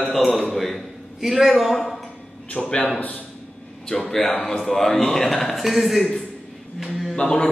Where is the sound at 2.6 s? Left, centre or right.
Left.